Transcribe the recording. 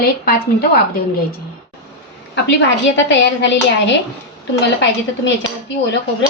एक 5 मिनटं वाफ देऊन घ्यायची. आपली भाजी आता तयार झालेली आहे. तुम्हाला पाहिजे तर तुम्ही याच्यावरती ओलं खोबरं.